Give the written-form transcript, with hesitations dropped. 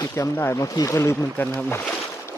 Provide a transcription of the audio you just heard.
จำได้บางทีก็ลืมเหมือนกันครับ